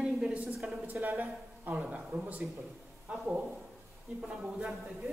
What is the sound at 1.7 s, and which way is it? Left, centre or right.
A man's voice, centre.